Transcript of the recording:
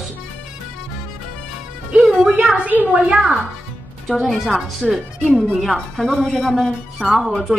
一模一样，是一模一样。纠正一下，是一模一样。很多同学他们想要和我做。